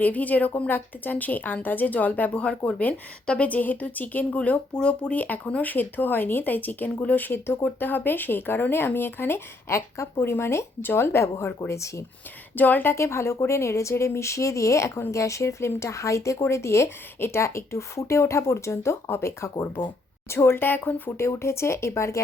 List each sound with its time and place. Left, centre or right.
0.0 s speech: left
12.5 s speech: left
12.9 s speech: left
21.1 s speech: left